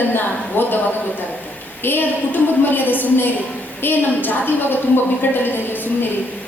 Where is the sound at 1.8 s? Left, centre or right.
Left.